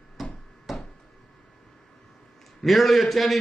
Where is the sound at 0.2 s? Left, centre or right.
Centre.